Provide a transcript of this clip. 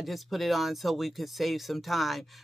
I just put it on so we could save some time.